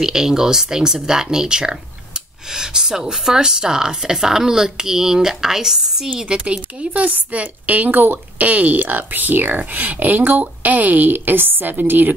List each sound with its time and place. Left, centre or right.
0.0 s speech: centre
6.1 s speech: right